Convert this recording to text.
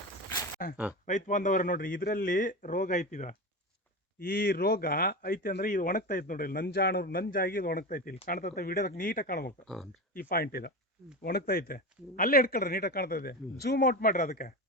ರೈತ ಬಾಂಧವರು ನೋಡ್ರಿ, ಇದರಲ್ಲಿ ರೋಗ ಐತಿ. ಇದು ಈ ರೋಗ ಐತಿ ಅಂದ್ರೆ ಇದು ಒಣಗ್ತೈತಿ ನೋಡ್ರಿ, ನಂಜಾಣು ನಂಜಾಗಿ ಇದು ಒಣಗ್ತೈತಿ. ಇಲ್ಲಿ ಕಾಣ್ತೈತೆ, ವಿಡಿಯೋದಾಗ ನೀಟಾಗಿ ಕಾಣ್ಬೇಕು. ಈ ಪಾಯಿಂಟ್ ಇದು ಒಣಗ್ತೈತೆ. ಅಲ್ಲೇ ಹಿಡ್ಕೊಳ್ರಿ, ನೀಟಾಗಿ ಕಾಣ್ತೈತೆ. ಜೂಮ್ ಔಟ್ ಮಾಡ್ರಿ ಅದಕ್ಕೆ.